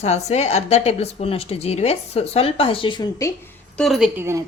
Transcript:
ಸಾಸಿವೆ, ಅರ್ಧ ಟೇಬಲ್ ಸ್ಪೂನಷ್ಟು ಜೀರಿಗೆ, ಸ್ವಲ್ಪ ಹಸಿ ಶುಂಠಿ ತುರಿದಿಟ್ಟಿದ್ದೇನೆ.